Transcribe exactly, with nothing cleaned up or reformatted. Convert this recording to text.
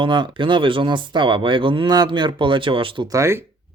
Ona pionowej, że ona stała, bo jego nadmiar poleciał aż tutaj.